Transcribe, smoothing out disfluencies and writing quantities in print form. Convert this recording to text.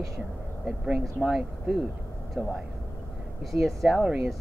That brings my food to life. You see, a salary is